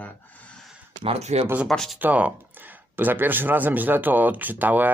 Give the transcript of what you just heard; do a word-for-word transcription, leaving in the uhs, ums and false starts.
Martwię, bo zobaczcie to. Za pierwszym razem źle to odczytałem.